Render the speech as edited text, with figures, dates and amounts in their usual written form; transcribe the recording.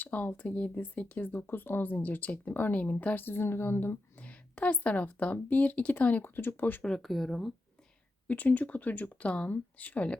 6, 7, 8, 9, 10 zincir çektim. Örneğimin ters yüzünü döndüm. Ters tarafta 1, 2 tane kutucuk boş bırakıyorum. Üçüncü kutucuktan şöyle.